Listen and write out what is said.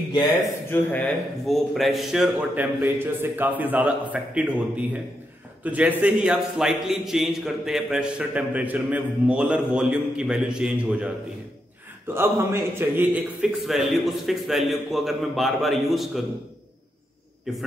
Gas जो है वो प्रेशर और टेम्परेचर से काफी ज्यादा अफेक्टेड होती है। तो जैसे ही आप स्लाइटली चेंज करते हैं प्रेशर टेम्परेचर में, मोलर वॉल्यूम की वैल्यू चेंज हो जाती है। तो अब हमें चाहिए एक फिक्स वैल्यू, उस फिक्स वैल्यू को अगर मैं बार बार यूज करूं डिफरेंट।